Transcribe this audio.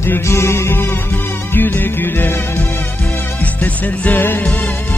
Git güle güle, istesen de.